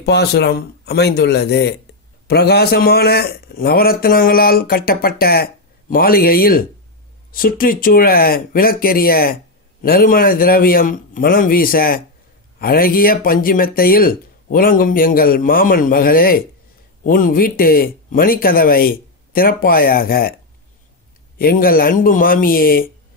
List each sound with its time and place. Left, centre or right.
0.0 s speech: left
21.4 s speech: left